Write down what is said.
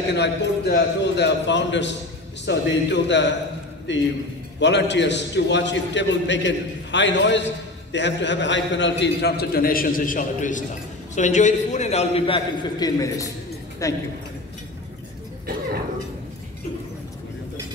I told the founders, so they told the volunteers to watch if table make a high noise, they have to have a high penalty in terms of donations, inshallah, to Islam. So enjoy the food and I'll be back in 15 minutes. Thank you.